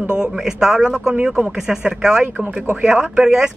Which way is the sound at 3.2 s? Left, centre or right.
Centre.